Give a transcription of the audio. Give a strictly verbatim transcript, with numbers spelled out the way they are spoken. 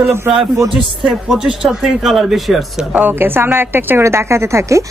প্রায় পঁচিশ থেকে পঁচিশটা থেকে কালার বেশি আসছে। ওকে, সো আমরা একটা একটা করে দেখাতে থাকি।